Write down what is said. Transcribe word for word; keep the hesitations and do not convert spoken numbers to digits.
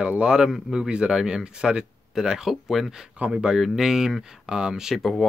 A lot of movies that I am excited that I hope win. Call Me By Your Name, um, Shape of Water.